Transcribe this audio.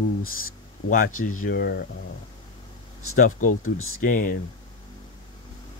Who watches your stuff go through the scan.